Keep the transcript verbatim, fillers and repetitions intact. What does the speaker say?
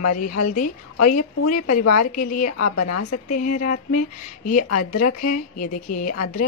हमारी हल्दी, और ये पूरे परिवार के लिए आप बना सकते हैं रात में। ये अदरक है, ये देखिए ये अदरक।